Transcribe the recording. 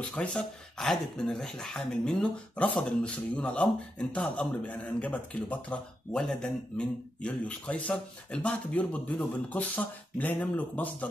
قيصر، عادت من الرحلة حامل منه، رفض المصريون الأمر، انتهى الأمر بأن أنجبت كليوباترا ولدا من يوليوس قيصر. البعض بيربط بينه وبين قصة لا نملك مصدر.